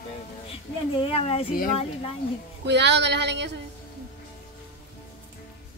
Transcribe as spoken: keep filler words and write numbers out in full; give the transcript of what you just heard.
Bien de ella me va a decir. Cuidado, no le jalen eso.